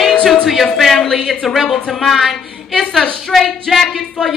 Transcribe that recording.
Angel to your family, it's a rebel to mine. It's a straight jacket for your